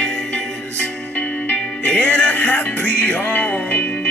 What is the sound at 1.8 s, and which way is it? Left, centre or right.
Music, left.